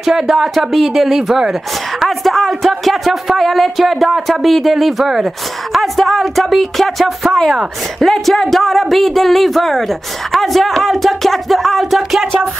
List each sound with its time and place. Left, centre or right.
0.0 s speech: centre
2.0 s speech: centre